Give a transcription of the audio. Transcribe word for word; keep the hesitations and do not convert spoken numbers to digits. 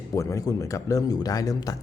ปวดมันคุณเหมือนกับเริ่มอยู่ได้เริ่มตัด